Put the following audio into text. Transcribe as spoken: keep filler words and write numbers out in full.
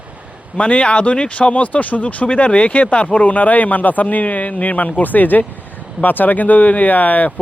মানে আধুনিক সমস্ত সুযোগ সুবিধা রেখে তারপর ওনারা এই মাদ্রাসা নির্মাণ করছে। এই যে বাচ্চারা কিন্তু।